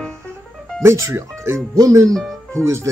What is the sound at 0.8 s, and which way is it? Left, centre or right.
Speech, right.